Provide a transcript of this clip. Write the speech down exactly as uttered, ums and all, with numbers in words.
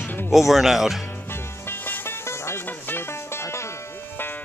Over and out.